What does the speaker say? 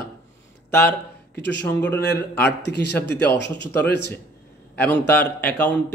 তার কিছু সংগঠনের আর্থিক হিসাব দিতে অস্বচ্ছতা রয়েছে এবং তার অ্যাকাউন্টে।